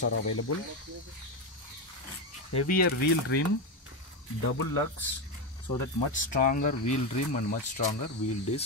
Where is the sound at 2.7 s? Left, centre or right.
Left.